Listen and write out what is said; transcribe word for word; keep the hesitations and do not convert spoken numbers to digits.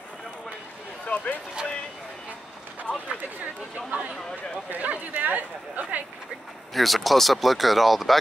So basically, I'll do that? Okay. Here's a close-up look at all the back.